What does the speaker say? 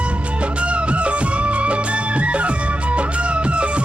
(no speech)